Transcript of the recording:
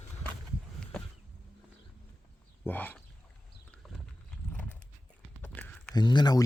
വാ, എങ്ങനെ.